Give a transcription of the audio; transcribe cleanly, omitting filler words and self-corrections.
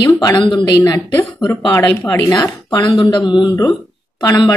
பனந்துண்டை நட்டு ஒரு பாடல் பாடினார். பனந்துண்டம் மூன்றும் பனம்.